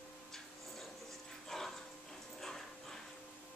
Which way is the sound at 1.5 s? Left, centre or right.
Centre.